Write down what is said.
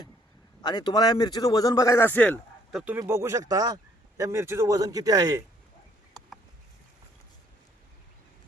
आणि तुम्हाला या मिरचीचं वजन बघायचं असेल तर तुम्ही बघू शकता या मिरचीचं वजन किती आहे.